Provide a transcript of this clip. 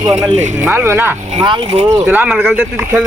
মারলে। মারবো না? মারবো। তাহলে আমার গাল তুই খেল।